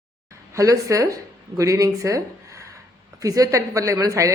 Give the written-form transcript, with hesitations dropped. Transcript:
Hello sir, good evening sir. Physiotherapy వల్ల ఏమైనా side